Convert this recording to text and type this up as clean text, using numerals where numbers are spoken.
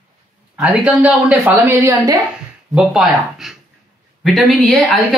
అధికంగా ఉండే ఫలం ఏది అంటే బొప్పాయ. విటమిన్ ఏ అధిక.